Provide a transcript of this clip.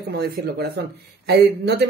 Cómo decirlo, corazón. No te